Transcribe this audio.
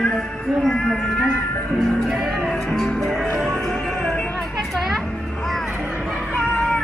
네, 감사합니다. 할 거야?